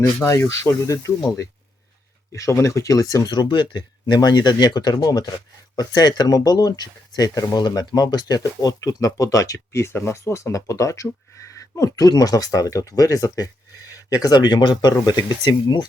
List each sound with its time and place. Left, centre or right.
0.2 s speech: left
2.3 s speech: left
3.2 s speech: left
4.0 s speech: left